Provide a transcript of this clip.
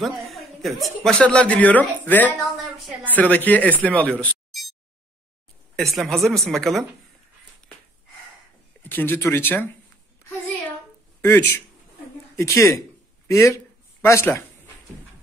Evet. Başarılar diliyorum ve Ben de onlara başarılar. Sıradaki Eslem'i alıyoruz. Eslem, hazır mısın bakalım? İkinci tur için. Hazırım. 3, 2, 1, başla.